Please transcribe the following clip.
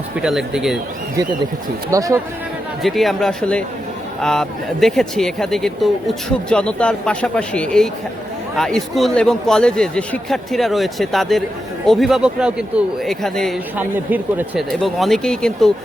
হসপিটালের দিকে যেতে দেখেছি। দর্শক, যেটি আমরা আসলে দেখেছি, এখানে কিন্তু উৎসুক জনতার পাশাপাশি এই স্কুল এবং কলেজে যে শিক্ষার্থীরা রয়েছে তাদের অভিভাবকরাও কিন্তু এখানে সামনে ভিড় করেছেন এবং অনেকেই কিন্তু